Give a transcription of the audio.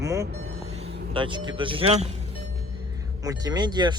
Датчики дождя, мультимедіа.